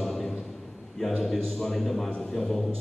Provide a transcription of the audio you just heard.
E há de abençoar ainda mais até a volta do